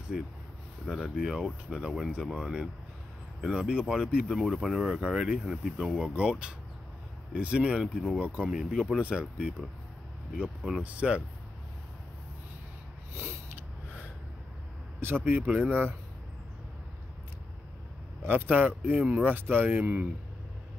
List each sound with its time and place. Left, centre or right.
0.1 s speech: centre
4.3 s speech: centre
7.8 s speech: centre
8.2 s speech: centre
10.8 s speech: centre
13.1 s a sound: right
15.0 s speech: right
18.2 s speech: right